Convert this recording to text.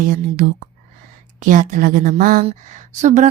Ni Doc. Kaya talaga namang sobrang